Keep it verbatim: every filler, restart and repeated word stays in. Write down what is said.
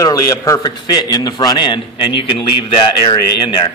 Literally a perfect fit in the front end, and you can leave that area in there.